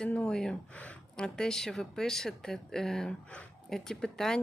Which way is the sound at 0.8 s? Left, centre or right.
Left.